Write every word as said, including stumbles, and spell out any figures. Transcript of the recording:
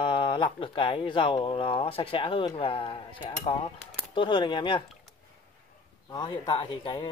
Lọc được cái dầu nó sạch sẽ hơn và sẽ có tốt hơn anh em nhé. Đó, hiện tại thì cái.